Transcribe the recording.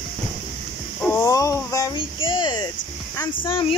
Oh, very good. And Sam,